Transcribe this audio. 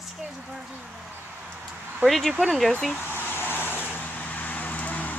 Scares the birdie away. Where did you put him, Josie?